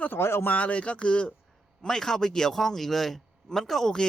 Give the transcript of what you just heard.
ก็ถอยออกมาเลยก็คือ ไม่เข้าไปเกี่ยวข้องอีกเลย มันก็โอเค